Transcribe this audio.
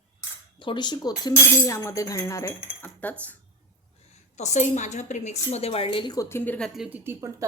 थोडीशी कोथिंबीर मी यामध्ये घालणार आहे आत्ताच. तसंही माझ्या प्रिमिक्समध्ये वाळलेली कोथिंबीर घातली होती, ती पण.